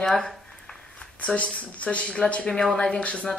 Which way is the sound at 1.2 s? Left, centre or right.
Left.